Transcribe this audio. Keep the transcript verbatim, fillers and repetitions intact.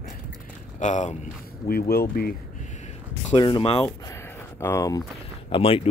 Um, we will be clearing them out. Um, I might do